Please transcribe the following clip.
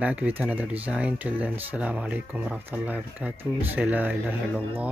Back with another design. Till then, assalamu alaikum warahmatullahi wabarakatuh. La ilaha illallah.